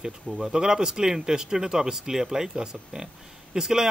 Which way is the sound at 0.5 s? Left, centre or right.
Right.